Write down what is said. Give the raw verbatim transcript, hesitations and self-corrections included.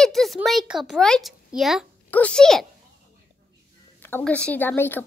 This makeup, right? Yeah. Go see it. I'm gonna see that makeup.